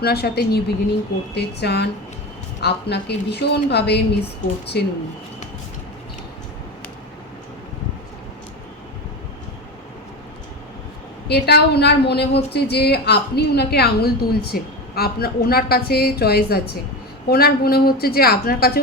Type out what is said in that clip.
আপনার সাথে new beginning করতে চান, আপনাকে ভীষণভাবে মিস করছেন উনি। এটাও ওনার মনে হচ্ছে যে আপনি ওনাকে আঙুল তুলছেন, ওনার কাছে চয়েস আছে। ওনার মনে হচ্ছে যে আপনার কাছেও।